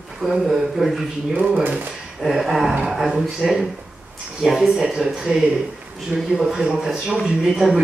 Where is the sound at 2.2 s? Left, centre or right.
Centre.